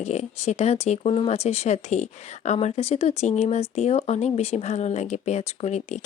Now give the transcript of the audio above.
সেটা যে কোনো মাছের সাথেই। আমার কাছে তো চিংড়ি মাছ দিয়েও অনেক বেশি ভালো লাগে পেঁয়াজ কলি দিয়ে।